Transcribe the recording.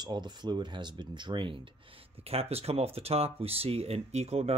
All the fluid has been drained. The cap has come off the top. We see an equal amount.